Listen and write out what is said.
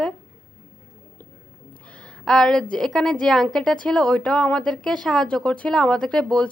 আর এখানে যে আঙ্কেলটা ছিল ওইটাও আমাদেরকে সাহায্য করছিল, আমাদেরকে বলছিল।